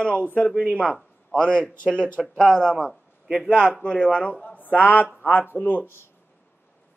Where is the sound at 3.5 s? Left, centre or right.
Left.